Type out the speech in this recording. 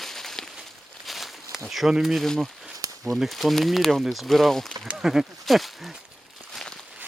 А що не міряно? Бо ніхто не міряв, не збирав.